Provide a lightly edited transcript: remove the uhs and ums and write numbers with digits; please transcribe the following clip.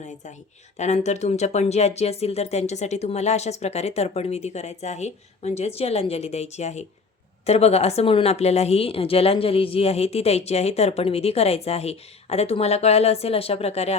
म्हणायचं आहे. त्यानंतर तुमच्या पणजी आजी असतील तर त्यांच्यासाठी तुम्हाला अशाच प्रकारे तर्पणविधी करायचा आहे, म्हणजेच जलांजली द्यायची आहे. तर बघा, असं म्हणून आपल्याला ही जलांजली जी आहे ती द्यायची आहे, तर्पणविधी करायचा आहे. आता तुम्हाला कळालं असेल अशा प्रकारे.